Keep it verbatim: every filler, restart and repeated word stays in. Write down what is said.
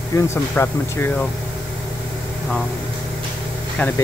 Doing some prep material, um, kind of.